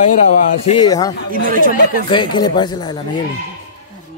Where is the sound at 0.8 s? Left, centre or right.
Centre.